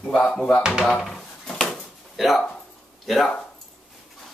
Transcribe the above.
Move out, move out, move out. Get out. Get out.